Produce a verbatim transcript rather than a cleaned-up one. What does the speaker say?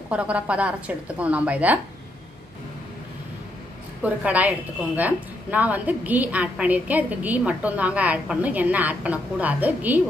கொர கொரப்பாக தான் அரைச்சி எடுத்துக்கணும். நம்ம இதை ஒரு கடாய் எடுத்துக்கோங்க. நான் வந்து கீ ஆட் பண்ணியிருக்கேன். அதுக்கு கீ மட்டும் தாங்க ஆட் பண்ணணும், எண்ணெய் ஆட் பண்ணக்கூடாது. கீ.